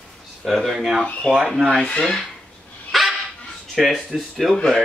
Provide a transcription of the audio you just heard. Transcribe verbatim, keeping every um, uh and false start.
He's feathering out quite nicely. His chest is still there.